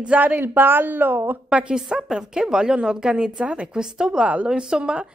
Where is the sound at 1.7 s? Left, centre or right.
Centre.